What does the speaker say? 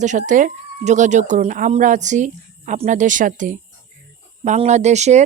সাথে যোগাযোগ করুন, আমরা আছি আপনাদের সাথে। বাংলাদেশের।